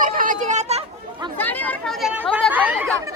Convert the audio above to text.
खावायची का आता? साडीवर खाऊ दे. खाऊ द्या, खाऊ द्या.